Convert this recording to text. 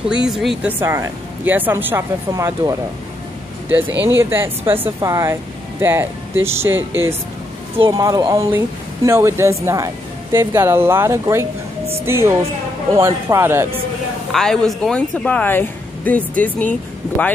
Please read the sign. Yes, I'm shopping for my daughter. Does any of that specify that this shit is floor model only? No, it does not. They've got a lot of great steals on products. I was going to buy this Disney Glide.